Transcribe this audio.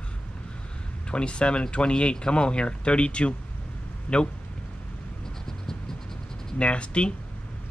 27 and 28. Come on here. 32. Nope. Nasty.